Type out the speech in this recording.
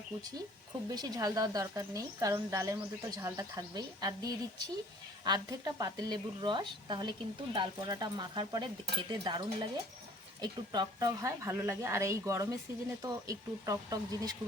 কুচি। খুব বেশি ঝাল দেওয়ার দরকার নেই, কারণ ডালের মধ্যে তো ঝালটা থাকবেই। আর দিয়ে দিচ্ছি অর্ধেকটা পাতিল লেবুর রস, তাহলে কিন্তু ডাল পড়াটা মাখার পরে খেতে দারুণ লাগে, একটু টক টক হয়, ভালো লাগে। আর এই গরমের সিজনে তো একটু টক টক জিনিস খুব।